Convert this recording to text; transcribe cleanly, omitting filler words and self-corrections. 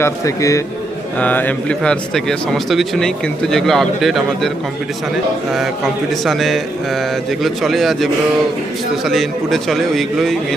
থেকে, অ্যাম্পলিফায়ার্স থেকে সমস্ত কিছু নেই, কিন্তু যেগুলো আপডেট আমাদের কম্পিটিশানে যেগুলো চলে আর যেগুলো স্পেশালি ইনপুটে চলে, ওইগুলোই।